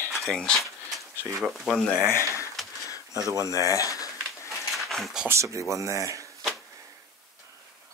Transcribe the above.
Things. So you've got one there, another one there, and possibly one there.